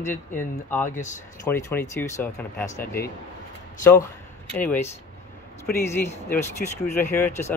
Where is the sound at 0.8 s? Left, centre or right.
Left.